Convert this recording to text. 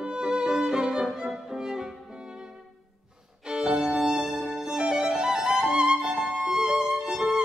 (no speech)